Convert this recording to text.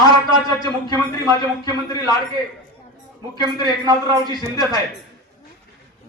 महाराष्ट्राचे मुख्यमंत्री, माझे मुख्यमंत्री, लाडके मुख्यमंत्री एकनाथरावजी शिंदे साहेब.